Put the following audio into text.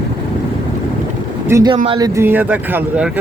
Dünya mali dünyada kalır.